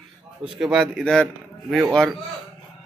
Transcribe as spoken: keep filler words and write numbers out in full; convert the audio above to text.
उसके बाद इधर भी और।